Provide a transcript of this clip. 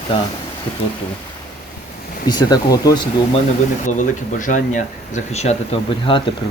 Та теплоту. Після такого досвіду у мене виникло велике бажання захищати та оберігати природу.